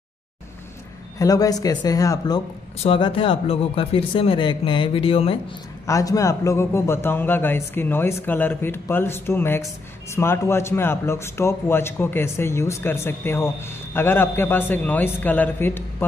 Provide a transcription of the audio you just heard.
Hello guys, कैसे हैं आप लोग। स्वागत है आप लोगों का फिर से मेरे एक नए वीडियो में। आज मैं आप लोगों को बताऊंगा गाइस कि Noise ColorFit Pulse 2 Max smart watch में आप लोग स्टॉप वॉच को कैसे यूज़ कर सकते हो। अगर आपके पास एक noise colour fit